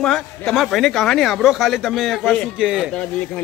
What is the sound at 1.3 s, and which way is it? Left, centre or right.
Speech, centre.